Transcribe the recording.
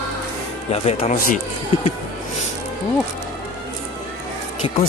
やべえ、楽しい。結婚。